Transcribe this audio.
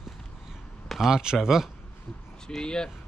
Ah, Trevor. See ya.